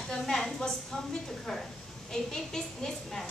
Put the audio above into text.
The man was Tom Whittaker, a big businessman.